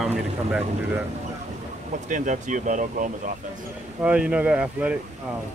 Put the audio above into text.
Me to come back and do that. What stands out to you about Oklahoma's offense? They're athletic.